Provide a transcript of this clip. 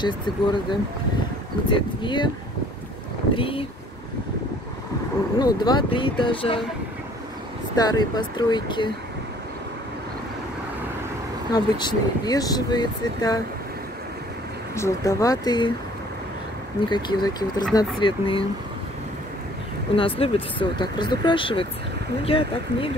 Части города, где 2, 3, ну, 2-3 этажа, старые постройки, обычные бежевые цвета, желтоватые, никакие вот такие вот разноцветные. У нас любят все так разукрашивать, но я так не люблю.